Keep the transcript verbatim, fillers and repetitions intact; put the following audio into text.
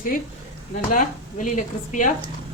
நல்லா வெளியில் கிறிஸ்பியாக.